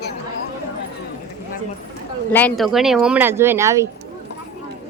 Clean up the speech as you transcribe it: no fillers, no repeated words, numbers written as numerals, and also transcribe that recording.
Line તો ઘણી, હમણાં જોઈને આવી.